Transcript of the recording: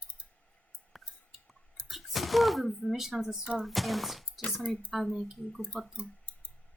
Tak z głowy wymyślam za słowa, więc czasami palnę jakieś głupoty.